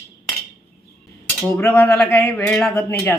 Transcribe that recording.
खोबरं भाजायला काही वेळ लागत नाही जास्त.